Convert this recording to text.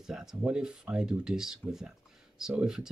That? And what if I do this with that? So if I